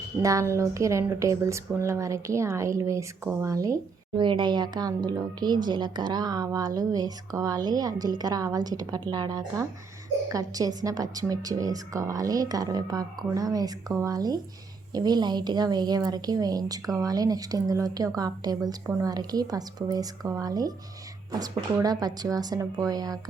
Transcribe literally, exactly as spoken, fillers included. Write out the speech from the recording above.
దానిలోకి రెండు టేబుల్ స్పూన్ల వరకు ఆయిల్ వేసుకోవాలి. వేడయ్యాక అందులోకి జీలకర్ర, ఆవాలు వేసుకోవాలి. ఆ జీలకర్ర, ఆవాలు చిటపటలాడాక కట్ చేసిన పచ్చిమిర్చి వేసుకోవాలి. కరివేపాకు కూడా వేసుకోవాలి. ఇవి లైట్గా వేగే వరకు వేయించుకోవాలి. నెక్స్ట్ ఇందులోకి ఒక half table spoon వరకు పసుపు వేసుకోవాలి. పసుపు కూడా పచ్చివాసన పోయాక.